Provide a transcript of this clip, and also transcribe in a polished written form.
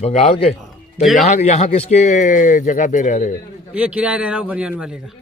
बंगाल के। तो यहाँ किसके जगह पे रह रहे हो? ये किराया रह रहा हूँ बनियान वाले का।